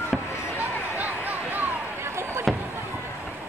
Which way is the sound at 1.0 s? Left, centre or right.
Right.